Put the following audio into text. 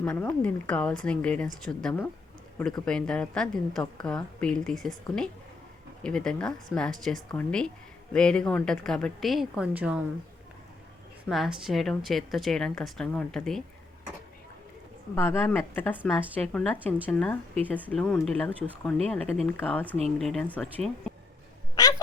మనము దీనికి కావాల్సిన ఇంగ్రీడియంట్స్ చూద్దాము. ఉడికిపోయిన తర్వాత దీని తొక్క పీల్ తీసేసుకుని ఈ విధంగా స్మాష్ చేసుకోండి. వేడిగా ఉంటుంది కాబట్టి కొంచెం స్మాష్ చేయడం చేతితో చేయడం కష్టంగా ఉంటుంది. బాగా మెత్తగా స్మాష్ చేయకుండా చిన్న చిన్న పీసెస్లు ఉండేలాగా చూసుకోండి. అలాగే దీనికి కావాల్సిన ఇంగ్రీడియంట్స్ వచ్చి.